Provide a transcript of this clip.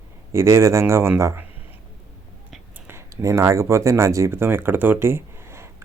ఇదే విధంగా ఉందా? నేను ఆగిపోతే నా జీవితం ఇక్కడితోటి.